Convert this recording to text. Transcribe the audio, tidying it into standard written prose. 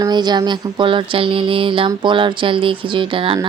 এই যে আমি এখন পোলাওর চাল নিয়ে নিলাম, পোলাওর চাল দিয়ে খিচুড়িটা রান্না।